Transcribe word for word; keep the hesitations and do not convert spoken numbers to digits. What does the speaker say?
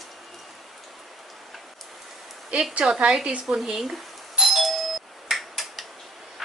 एक चौथाई टीस्पून हींग।